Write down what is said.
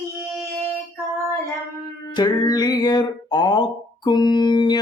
காலம். தெள்ளியர் ஆக்கும்.